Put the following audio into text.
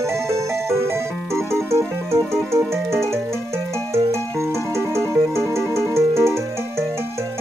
(no speech)